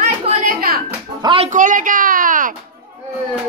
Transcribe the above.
Hai, colega! Hai, colega!